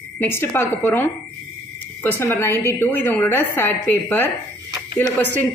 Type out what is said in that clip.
Next பார்க்க போகிறோம் question number 92. இது உங்களோட சாட் பேப்பர். இதில் கொஸ்டின்.